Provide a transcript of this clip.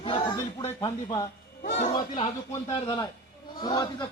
फुटलेली पुढे एक फांदी पहा. सुरुवातीला हा जो कोण तयार झालाय, सुरुवातीचा.